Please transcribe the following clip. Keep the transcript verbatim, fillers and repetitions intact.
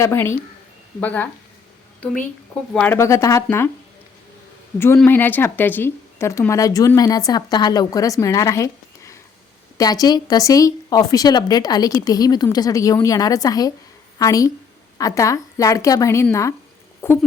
बहिणी, बघा, तुम्ही खूप वाट बघत आहात ना जून महिन्याच्या हप्त्याची, तर तुम्हाला जून महिन्याचा हप्ता हा लवकरच मिळणार आहे. त्याचे तसेही ऑफिशियल अपडेट आले की तेही मी तुमच्यासाठी घेऊन येणारच आहे. आणि आता लाडक्या बहिणींना खूप.